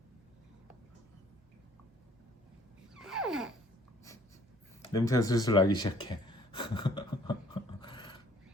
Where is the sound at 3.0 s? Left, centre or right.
Centre.